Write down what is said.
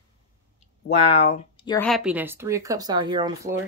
Wow. Your happiness. Three of Cups out here on the floor.